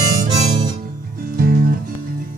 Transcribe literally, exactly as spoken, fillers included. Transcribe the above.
(no speech)